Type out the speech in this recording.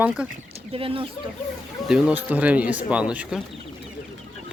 Іспанка? 90. 90 гривень іспаночка.